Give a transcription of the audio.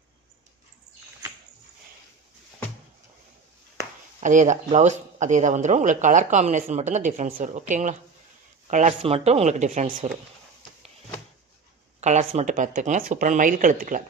அதே தான் ப்ளவுஸ், அதே தான் வந்துடும். உங்களுக்கு கலர் காம்பினேஷன் மட்டும்தான் டிஃப்ரென்ஸ் வரும். ஓகேங்களா? கலர்ஸ் மட்டும் உங்களுக்கு டிஃப்ரென்ஸ் வரும். கலர்ஸ் மட்டும் பார்த்துக்கோங்க. சூப்பரான மயில் கழுத்துக்கல.